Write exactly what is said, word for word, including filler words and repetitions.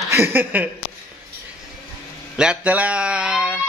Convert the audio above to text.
Lihat lah.